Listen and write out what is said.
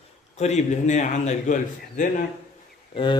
قريب لهنا عندنا الجولف حذانا.